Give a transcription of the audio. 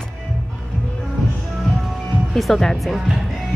He's still dancing.